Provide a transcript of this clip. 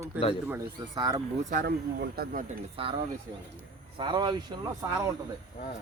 పెరుగుతుంది మేడం. సారం భూసారం ఉంటుంది మాట అండి. సారం విషయం. సారవా విషయంలో సారం ఉంటుంది.